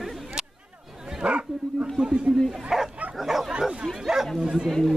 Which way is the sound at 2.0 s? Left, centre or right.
Right.